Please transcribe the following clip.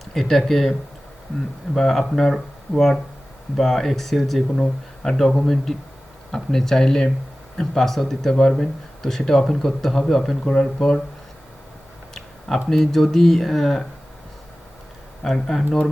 এটাকে বা আপনার ওয়ার্ড বা এক্সেল যে কোনো ডকুমেন্ট আপনি চাইলে পাসওয়ার্ড দিতে পারবেন। তো সেটা ওপেন করতে হবে। ওপেন করার পর আপনি যদি।